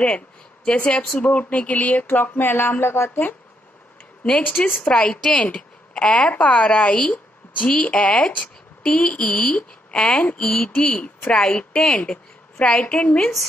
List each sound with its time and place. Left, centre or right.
0.7 s speech: centre
1.2 s a sound: centre
4.9 s speech: centre